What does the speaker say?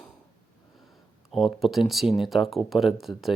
От, потенційний, так, уперед.